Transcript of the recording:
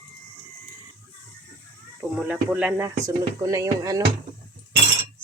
Pumula-pula na. Sunod ko na yung ano.